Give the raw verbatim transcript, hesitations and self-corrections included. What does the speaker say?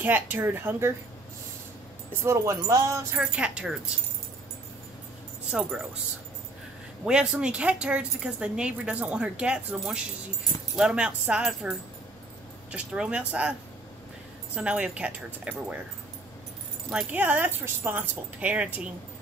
Cat turd hunger. This little one loves her cat turds. So gross. We have so many cat turds because the neighbor doesn't want her cats no more. She let them outside for, just throw them outside. So now we have cat turds everywhere. I'm like, yeah, that's responsible parenting.